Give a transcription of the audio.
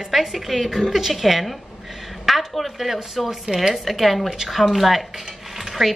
It's basically cook the chicken, add all of the little sauces, again, which come like pre.